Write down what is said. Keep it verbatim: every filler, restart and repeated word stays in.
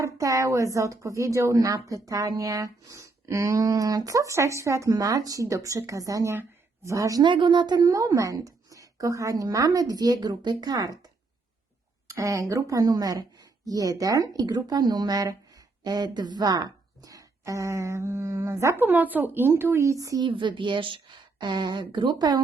Kartę z odpowiedzią na pytanie, mm, co Wszechświat ma Ci do przekazania ważnego na ten moment. Kochani, mamy dwie grupy kart. E, Grupa numer jeden i grupa numer dwa. Za pomocą intuicji wybierz grupę.